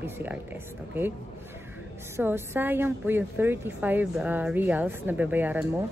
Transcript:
PCR test, okay? So, sayang po yung 35 riyals na babayaran mo.